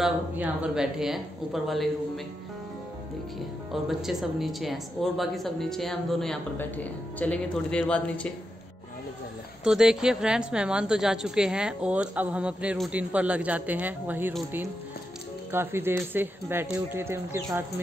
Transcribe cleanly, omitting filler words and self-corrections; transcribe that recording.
अब यहाँ पर बैठे हैं ऊपर वाले रूम में, देखिए, और बच्चे सब नीचे हैं और बाकी सब नीचे हैं, हम दोनों यहाँ पर बैठे हैं। चलेंगे थोड़ी देर बाद नीचे। तो देखिए फ्रेंड्स, मेहमान तो जा चुके हैं और अब हम अपने रूटीन पर लग जाते हैं। वही रूटीन, काफ़ी देर से बैठे उठे थे उनके साथ में।